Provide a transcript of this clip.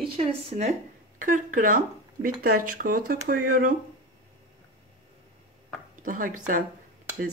İçerisine 40 gram bitter çikolata koyuyorum. Daha güzel.